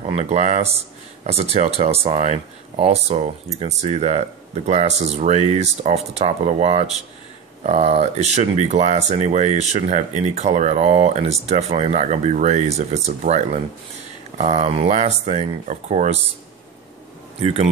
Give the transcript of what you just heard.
On the glass, that's a telltale sign. Also, you can see that the glass is raised off the top of the watch. It shouldn't be glass anyway. It shouldn't have any color at all, and it's definitely not going to be raised if it's a Breitling. Last thing, of course, you can